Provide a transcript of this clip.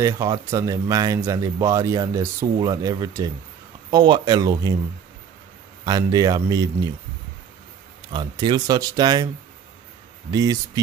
Their hearts and their minds and their body and their soul and everything. Our Elohim, and they are made new. Until such time, these